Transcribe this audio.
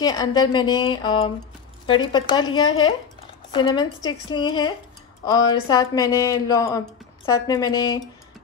के अंदर मैंने कड़ी पत्ता लिया है, सिनेमन स्टिक्स लिए हैं और साथ में मैंने।